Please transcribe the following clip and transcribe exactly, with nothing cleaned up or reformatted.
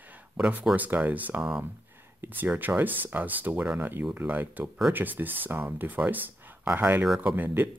But of course, guys, um, it's your choice as to whether or not you would like to purchase this um, device. I highly recommend it.